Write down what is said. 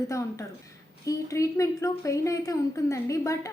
ఉంటారు. ఈ ట్రీట్మెంట్లో పెయిన్ అయితే ఉంటుందండి, బట్.